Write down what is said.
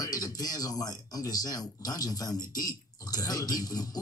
It depends on, like, I'm just saying, Dungeon Family deep. Okay. They deep in the.